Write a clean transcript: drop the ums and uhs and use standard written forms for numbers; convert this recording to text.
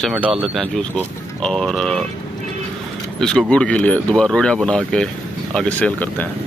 में डाल देते हैं जूस को और इसको गुड़ के लिए दोबारा रोड़ियाँ बना के आगे सेल करते हैं।